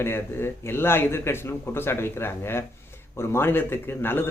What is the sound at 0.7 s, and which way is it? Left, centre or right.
A man's voice, left.